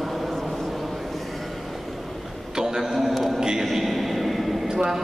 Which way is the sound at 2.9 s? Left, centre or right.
Centre.